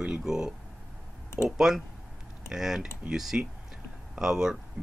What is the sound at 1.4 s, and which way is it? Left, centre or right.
Speech, right.